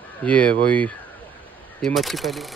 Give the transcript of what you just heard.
ये है भाई, ये मच्छी पहली।